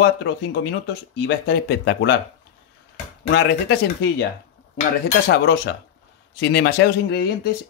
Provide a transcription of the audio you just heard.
4 o 5 minutos y va a estar espectacular. Una receta sencilla, una receta sabrosa, sin demasiados ingredientes.